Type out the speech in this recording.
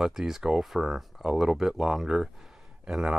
Let these go for a little bit longer, and then